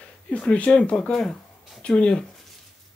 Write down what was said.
И включаем пока тюнер.